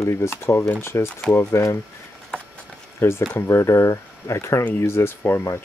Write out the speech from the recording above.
Believe it's 12 inches, two of them. Here's the converter. I currently use this for my